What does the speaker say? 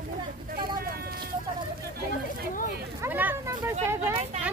Wala. Number 7?